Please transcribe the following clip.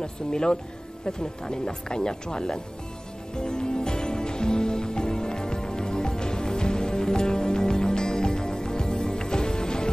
የሚለውን በትንታኔ እናስቃኛችኋለን።